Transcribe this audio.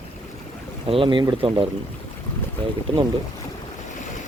നല്ല മീൻ പിടുത്തം ഉണ്ടായിരുന്നു. കിട്ടുന്നുണ്ട്.